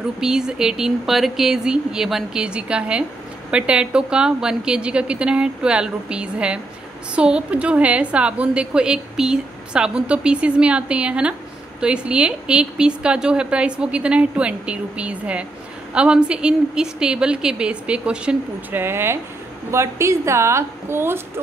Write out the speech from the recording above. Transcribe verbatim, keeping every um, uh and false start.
Rupees eighteen पर KG, ये one KG का है। पोटैटो का वन केजी का कितना है, ट्वेल्व रुपीज़ है। सोप जो है, साबुन, देखो एक पीस, साबुन तो पीसेस में आते हैं, है ना, तो इसलिए एक पीस का जो है प्राइस वो कितना है, ट्वेंटी रुपीज़ है। अब हमसे इन इस टेबल के बेस पे क्वेश्चन पूछ रहा है, what is the cost.